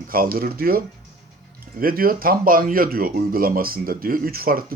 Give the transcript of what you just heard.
Kaldırır diyor. Ve diyor tam banya diyor uygulamasında diyor. 3 farklı.